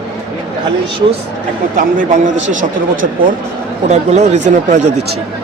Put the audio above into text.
Khalil shoes একমাত্র আমরা বাংলাদেশে 17 বছর পর প্রোডাক্টগুলো রিজনেবল প্রাইসে দিচ্ছি।